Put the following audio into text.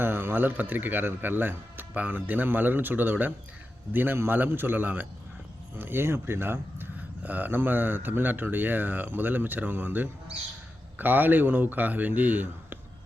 மலர் பத்திரிக்கைக்காரர் இருக்கார்ல, இப்போ அவனை தினமலர்னு சொல்கிறத விட தினமலம்னு சொல்லலாம் அவன். ஏன் அப்படின்னா, நம்ம தமிழ்நாட்டினுடைய முதலமைச்சர் அவங்க வந்து காலை உணவுக்காக வேண்டி.